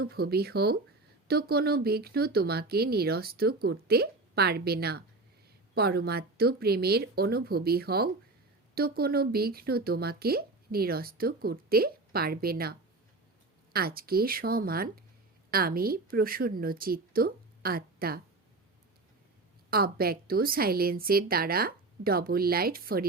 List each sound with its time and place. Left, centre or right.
0.0 s speech: right
13.7 s a woman's voice: right
19.7 s speech: right